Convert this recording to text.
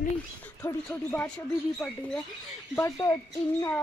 थोड़ी थोड़ी बारिश अभी भी पड़ रही है, बट इन।